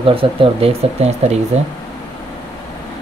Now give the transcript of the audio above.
कर सकते हैं और देख सकते हैं इस तरीके से।